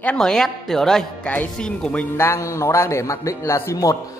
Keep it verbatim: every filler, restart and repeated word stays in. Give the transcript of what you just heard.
ét em ét thì ở đây cái sim của mình đang nó đang để mặc định là sim một.